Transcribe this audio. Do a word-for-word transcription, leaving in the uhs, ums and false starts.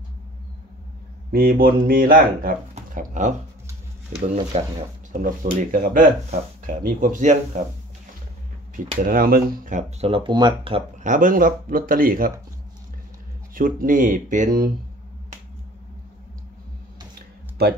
มีบนมีล่างครับครับเอา ไปเบิ่งนำกันครับสำหรับตัวเลขนะครับเด้อครับครับมีความเสี่ยงครับ พิจารณาเบิ่งครับสำหรับผู้มักครับ หาเบิ่งครับลอตเตอรี่ครับ ชุดนี้เป็น ประ